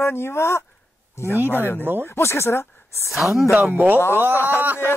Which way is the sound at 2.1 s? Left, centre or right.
Left.